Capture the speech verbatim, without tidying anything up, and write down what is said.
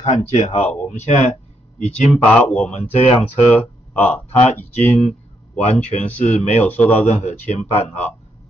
看见哈，我们现在已经把我们这辆车啊，它已经完全是没有受到任何牵绊哈。